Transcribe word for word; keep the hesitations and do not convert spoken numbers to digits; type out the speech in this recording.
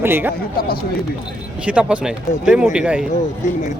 का? ही तपासून ही बी. ही तपासून आहे. लय मोठी गाय आहे. हो, तीन महिने.